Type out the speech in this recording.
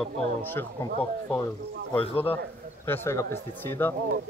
Po širokom portfoliju proizvoda, pre svega pesticida.